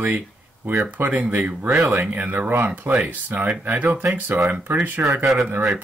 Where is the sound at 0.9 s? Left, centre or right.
Right.